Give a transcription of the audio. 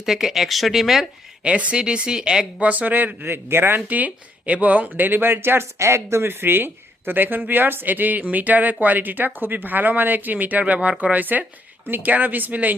থেকে 100 ডিমের এসিডিসি 1 বছরের গ্যারান্টি এবং ডেলিভারি চার্জ একদমই ফ্রি। তো দেখুন ভিউয়ার্স, এটি মিটারের কোয়ালিটিটা খুবই ভালো মানের একটি মিটার ব্যবহার করা হয়েছে। আপনি কেন বিসমিল্লাহ।